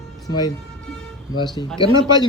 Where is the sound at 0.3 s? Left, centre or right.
Centre.